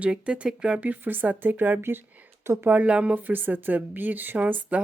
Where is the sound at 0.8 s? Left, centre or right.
Right.